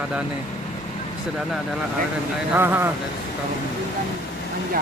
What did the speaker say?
Cisadane. Cisadane adalah aliran air yang berasal dari Sukabumi.